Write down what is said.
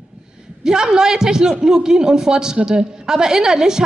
Wir haben neue Technologien und Fortschritte, aber innerlich